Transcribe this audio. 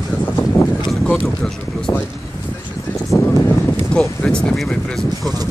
Ali ko to kaže, oprostite? Ko? Recite mi ime i prezime. Ko to